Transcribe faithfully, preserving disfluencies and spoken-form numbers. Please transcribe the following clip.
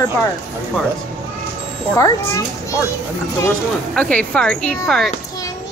Or barf? Fart. Fart? Fart. The worst one. Okay, fart. Eat fart.